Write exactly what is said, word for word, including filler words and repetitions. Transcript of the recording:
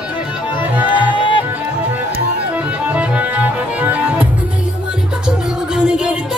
I know you want it, but you're never gonna get it.